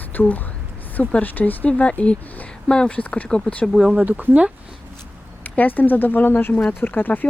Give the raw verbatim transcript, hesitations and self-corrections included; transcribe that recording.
Tu super szczęśliwe i mają wszystko, czego potrzebują według mnie. Ja jestem zadowolona, że moja córka trafiła.